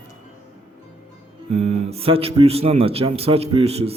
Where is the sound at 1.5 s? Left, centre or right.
Right.